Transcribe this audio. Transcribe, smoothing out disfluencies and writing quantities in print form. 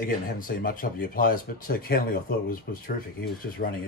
Again, I haven't seen much of your players, but Kenley I thought was terrific. He was just running.